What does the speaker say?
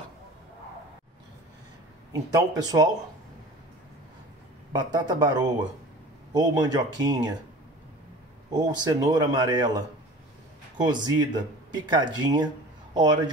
Então, pessoal, batata baroa ou mandioquinha ou cenoura amarela cozida, picadinha, hora de